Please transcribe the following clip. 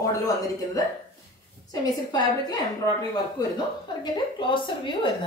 Model വന്നിരിക്കുന്നത്. Semi silk ഫാബ്രിക്കിൽ embroidery work വരുന്നു. വർക്കിന്റെ ക്ലോസർ വ്യൂ വരുന്നത്.